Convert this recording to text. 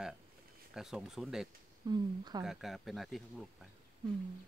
ก็ส่งศูนย์เด็ก อืมค่ะ ก็เป็นหน้าที่ของลูกไป อืม